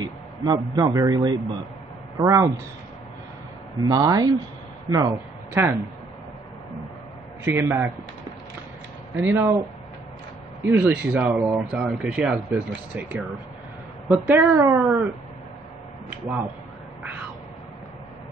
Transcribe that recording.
Not very late, but around 9? No, 10. She came back. And you know, usually she's out a long time because she has business to take care of. But there are... Wow. Ow.